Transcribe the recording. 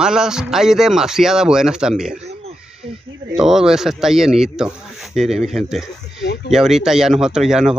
Malas, hay demasiadas buenas también. Todo eso está llenito. Miren, mi gente. Y ahorita ya nosotros ya nos